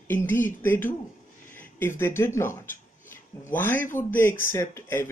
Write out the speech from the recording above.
Indeed, they do. If they did not, why would they accept